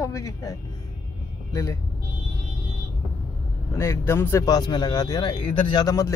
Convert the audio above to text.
ले ले, मैंने एकदम से पास में लगा दिया ना, इधर ज़्यादा मत।